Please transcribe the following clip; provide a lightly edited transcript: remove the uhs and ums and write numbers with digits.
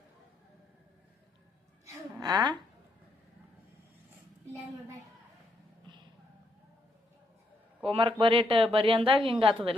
ಆ? ಹೋಮ್ವರ್ಕ್ ಬರೀ ಅಂದಾಗ ಹಿಂಗೆ ಆತದ.